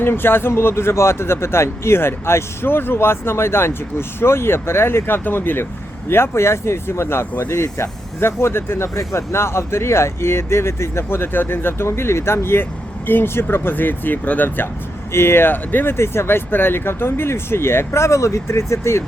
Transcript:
Останнім часом було дуже багато запитань. Ігор, а що ж у вас на майданчику? Що є перелік автомобілів? Я пояснюю всім однаково. Дивіться, заходите, наприклад, на Авторія і дивитесь, знаходите один з автомобілів, і там є інші пропозиції продавця. І дивитеся весь перелік автомобілів, що є. Як правило, від 30